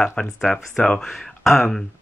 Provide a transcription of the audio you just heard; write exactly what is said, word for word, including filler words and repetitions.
Fun stuff. So, um,